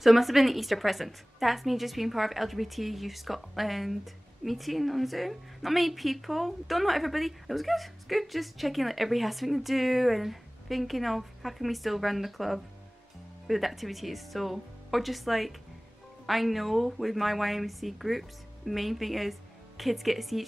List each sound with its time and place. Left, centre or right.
0.0 s a woman's voice: centre